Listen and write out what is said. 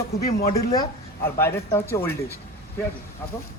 খুবই মডুলার, আর বাইরেরটা হচ্ছে ওল্ডেস্ট, ঠিক আছে? আসো।